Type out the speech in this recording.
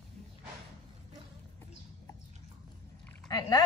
អាចនៅ។